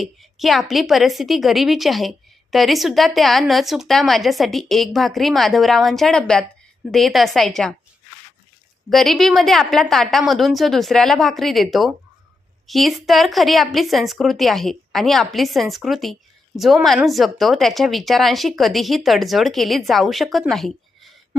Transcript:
की आपली परिस्थिती गरिबीची आहे, तरीसुद्धा त्या न चुकता माझ्यासाठी एक भाकरी माधवरावांच्या डब्यात देत असायच्या. गरिबीमध्ये आपल्या ताटामधून जो दुसऱ्याला भाकरी देतो, हीच तर खरी आपली संस्कृती आहे. आणि आपली संस्कृती जो माणूस जगतो त्याच्या विचारांशी कधीही तडजोड केली जाऊ शकत नाही.